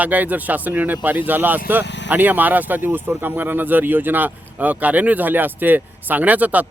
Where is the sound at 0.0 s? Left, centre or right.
Right.